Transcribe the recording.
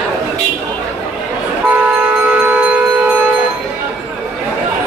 (no speech)